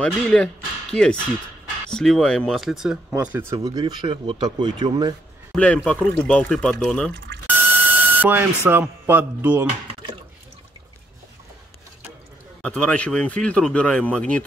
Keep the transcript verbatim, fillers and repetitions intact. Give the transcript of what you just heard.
Автомобиля Kia Ceed. Сливаем маслице, маслице выгоревшее, вот такое темное. Цепляем по кругу болты поддона. Снимаем сам поддон. Отворачиваем фильтр, убираем магнит.